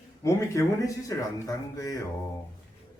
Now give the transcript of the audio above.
몸이 개운해지질 않는다는 거예요.